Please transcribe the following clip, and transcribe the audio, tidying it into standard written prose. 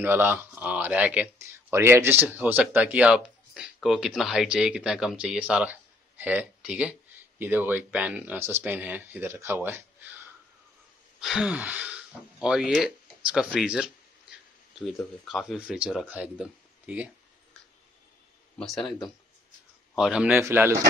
वाला रैक है और ये एडजस्ट हो सकता है कि आपको कितना हाइट चाहिए, कितना कम चाहिए, सारा है, ठीक है। ये देखो एक पैन सस्पेन है इधर रखा हुआ है। और ये इसका फ्रीजर, तो ये तो काफ़ी फ्रीजर रखा है एकदम, ठीक है, मस्त है ना एकदम। और हमने फ़िलहाल उसको